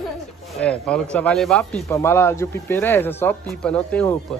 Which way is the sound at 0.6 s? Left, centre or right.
Centre.